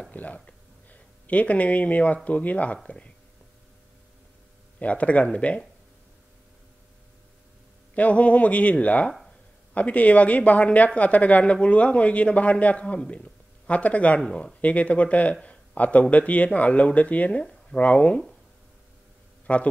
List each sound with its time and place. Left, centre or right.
0.1 s a sound: left
2.2 s speech: left
4.7 s speech: left
7.9 s speech: left
19.4 s speech: left